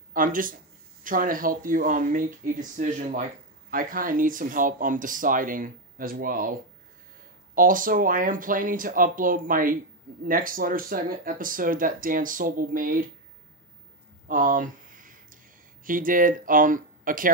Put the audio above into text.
I'm just trying to help you make a decision. Like, I kind of need some help deciding as well. Also, I am planning to upload my next letter segment episode that Dan Sobel made. He did a